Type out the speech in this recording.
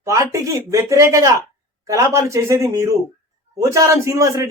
పార్టీకి వ్యతిరేకంగా కలాపాలు చేసేది మీరు. పోచారం శ్రీనివాసరెడ్డి.